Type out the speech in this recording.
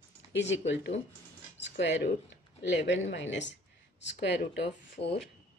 Is equal to square root 11 minus square root of 4.